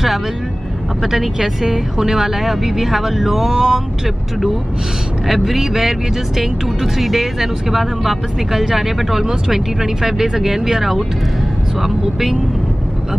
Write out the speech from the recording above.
Travel अब पता नहीं कैसे होने वाला है। अभी we have a long trip to do everywhere, we are just staying 2 to 3 days and उसके बाद हम वापस निकल जा रहे हैं, but almost 20-25 days again we are out. So I am hoping.